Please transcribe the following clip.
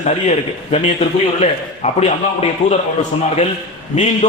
நிறைய இருக்கு. கண்ணியத்திற்குரியவர்களே, அப்படி அல்லாஹ்வுடைய தூதர் அவர்கள் சொன்னார்கள், மீண்டும்.